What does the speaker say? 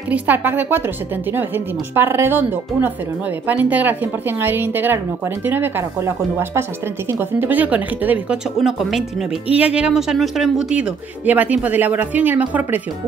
Cristal pack de 4, 79 céntimos. Pan redondo, 1,09. Pan integral 100% harina integral, 1,49. Caracola con uvas pasas, 35 céntimos. Y el conejito de bizcocho, 1,29. Y ya llegamos a nuestro embutido. Lleva tiempo de elaboración y el mejor precio,